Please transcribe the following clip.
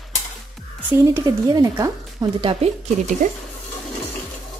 සීනි ටික දිය වෙනකන් හොඳට අපි කිරි ටික.